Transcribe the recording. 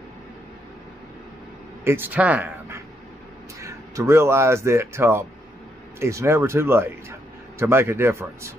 It's time to realize that it's never too late to make a difference.